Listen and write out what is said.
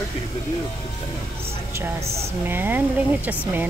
Jasmine. Lingi Jasmine.